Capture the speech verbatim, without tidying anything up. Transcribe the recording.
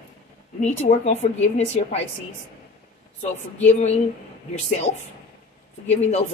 You need to work on forgiveness here, Pisces. So forgiving yourself, forgiving those